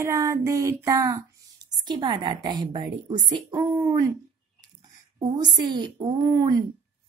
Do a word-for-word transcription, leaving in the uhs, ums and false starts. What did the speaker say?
देता। उसके बाद आता है बड़े ऊ से ऊन, ऊ से ऊन।